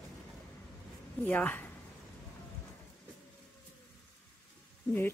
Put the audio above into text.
Ja nyt.